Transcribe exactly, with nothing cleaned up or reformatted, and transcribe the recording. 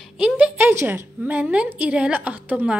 İndi əgər məndən irəli addımlarını